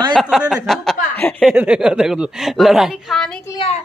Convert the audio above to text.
देखो देखो लड़ाई खाने के लिए।